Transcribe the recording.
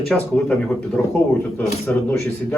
Час, коли там його підраховують, от серед ночі сидять.